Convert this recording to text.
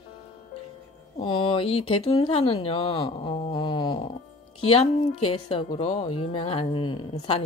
이 대둔산은요, 기암괴석으로 유명한 산이.